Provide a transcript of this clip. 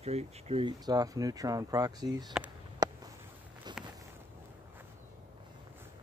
Straight, straight, soft neutron proxies.